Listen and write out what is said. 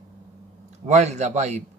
While the pipe.